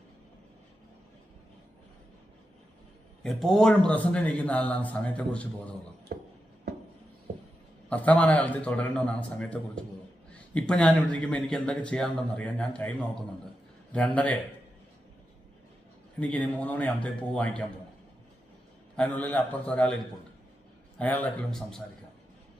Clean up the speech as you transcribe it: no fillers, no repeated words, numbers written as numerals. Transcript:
എപ്പോഴും പ്രസന്റ് നിൽക്കുന്ന ആളിനാണ് സമയത്തെക്കുറിച്ച് ബോധമുള്ളത്. വർത്തമാനകാലത്തിൽ തുടരണമെന്നാണ് സമയത്തെക്കുറിച്ച് ബോധം. ഇപ്പം ഞാൻ ഇവിടെ ഇരിക്കുമ്പോൾ എനിക്ക് എന്തൊക്കെ ചെയ്യാനുണ്ടെന്നറിയാം. ഞാൻ ടൈം നോക്കുന്നുണ്ട്, 2:30. എനിക്കിനി 3 മണിയാകുമ്പോഴത്തേക്ക് പൂ വാങ്ങിക്കാൻ പോകണം. അതിനുള്ളിൽ അപ്പുറത്ത് ഒരാളിരിപ്പുണ്ട്, അയാളുടെ സംസാരിക്കാം.